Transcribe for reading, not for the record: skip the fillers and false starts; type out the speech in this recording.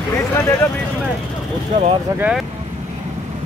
बीच में दे दो, बीच में। उसके बाहर सके।